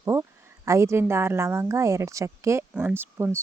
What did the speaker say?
5ರಿಂದ 6 ಲವಂಗ, 2 ಚಕ್ಕೆ, 1 ಸ್ಪೂನ್.